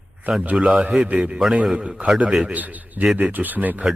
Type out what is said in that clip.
تاں جلاہے دے بنے ہوئے کھڈ دے وچ، جیہدے چ اس نے کھڈ۔